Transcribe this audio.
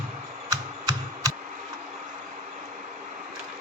(no speech)